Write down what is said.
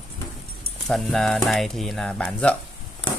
Phần này thì là bản rộng.